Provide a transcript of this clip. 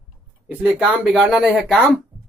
इसलिए काम बिगाड़ना नहीं है, काम।